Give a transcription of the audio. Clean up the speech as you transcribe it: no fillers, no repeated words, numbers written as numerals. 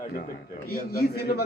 ಈ ಸಿನಿಮಾ.